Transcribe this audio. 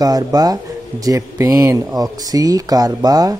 कार्बाजेपेन, oxy कार्बा।